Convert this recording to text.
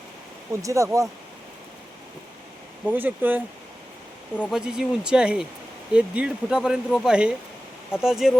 उंची दाखवा. बघू शकतोय, रोपाची जी उंची आहे हे 1.5 फुटापर्यंत रोप आहे. आता जे रोप.